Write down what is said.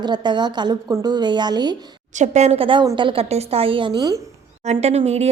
జాగ్రత్తగా కలుపుకుంటూ వేయాలి. చెప్పాను కదా ఉంటలు కట్టేస్తాయి అని. మంటను మీడియం.